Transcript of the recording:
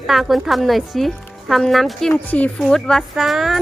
ตาคนทำหน่อยสิทำน้ำจิ้มซีฟู้ดวาซาน